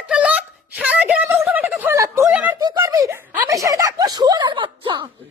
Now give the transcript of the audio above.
একটা লোক সারা গ্রামে উল্টোপাল্টা কথা বলে, তুই আমার কি করবি? আমি সেই দেখবো শুয়োরের বাচ্চা।